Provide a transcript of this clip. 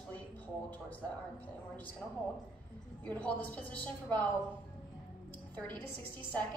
Pull towards that armpit, and we're just gonna hold. You would hold this position for about 30 to 60 seconds.